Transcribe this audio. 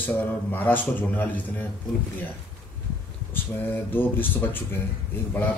और महाराष्ट्र को जोड़ने वाले जितने पुल पुलिया है उसमें दो ब्रिज तो बन चुके हैं। एक बड़ा।